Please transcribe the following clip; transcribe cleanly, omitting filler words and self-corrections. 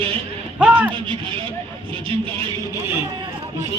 सचिन चढाई करतोय.